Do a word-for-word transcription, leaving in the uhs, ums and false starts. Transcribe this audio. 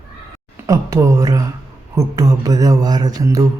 ಅಪ್ಪು ಅವರ ಹುಟ್ಟುಹಬ್ಬದ ವಾರದಂದು.